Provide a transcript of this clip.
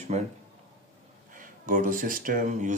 Go to System,